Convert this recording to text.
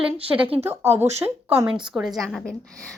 সেটা কিন্তু অবশ্যই কমেন্টস করে জানাবেন।